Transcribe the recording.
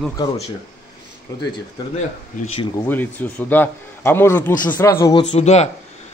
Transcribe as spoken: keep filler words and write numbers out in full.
Ну, короче, вот этих тернех личинку вылить все сюда. А может, лучше сразу вот сюда.